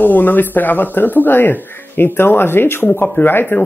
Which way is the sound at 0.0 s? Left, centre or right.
Left.